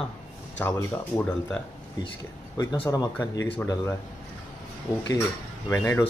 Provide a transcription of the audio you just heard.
चावल का वो डलता है पीस के। वो इतना सारा मक्खन ये किसमें डल रहा है? ओके, वेनाई।